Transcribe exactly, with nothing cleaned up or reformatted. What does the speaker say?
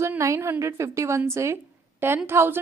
nine hundred fifty one से ten.